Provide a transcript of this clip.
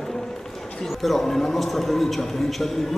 Però nella nostra provincia, la provincia di Livorno,